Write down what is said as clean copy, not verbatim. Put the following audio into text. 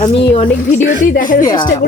আমি অনেক ভিডিওতেই দেখানোর চেষ্টা।